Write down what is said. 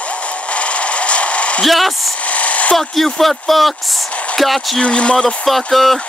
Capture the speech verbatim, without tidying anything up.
Yes! Fuck you, Fred Fox! Got you, you motherfucker!